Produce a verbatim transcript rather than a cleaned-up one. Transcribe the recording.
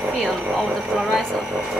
Film of the polarizer.